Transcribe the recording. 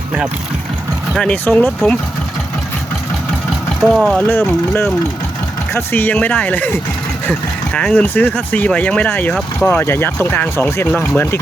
นะครับ นี่ทรงรถผม ก็เริ่มคัสซียังไม่ได้เลย หาเงินซื้อคัสซีใหม่ยังไม่ได้อยู่ครับ ก็จะยัดตรงกลางสองเส้นเนาะเหมือนที่